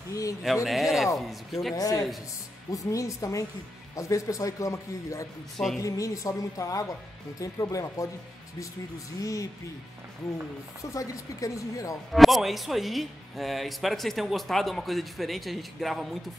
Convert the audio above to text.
King, É o Neves, o que quer que seja. Os minis também, que às vezes o pessoal reclama que tipo, aquele mini sobe muita água, não tem problema, pode substituir do Zip, dos seus arguilhos pequenos em geral. Bom, é isso aí. Espero que vocês tenham gostado, é uma coisa diferente, a gente grava muito.